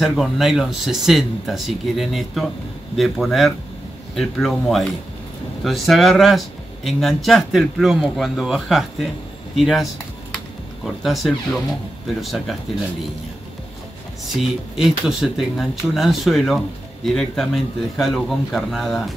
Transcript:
Hacer con nylon 60 si quieren esto, de poner el plomo ahí. Entonces agarras, enganchaste el plomo cuando bajaste, tirás, cortás el plomo, pero sacaste la línea. Si esto se te enganchó un anzuelo, directamente déjalo con carnada.